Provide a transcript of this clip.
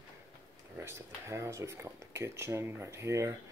The rest of the house, we've got the kitchen right here.